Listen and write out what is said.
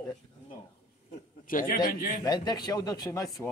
Gdzie będzie? Będę chciał dotrzymać słowa.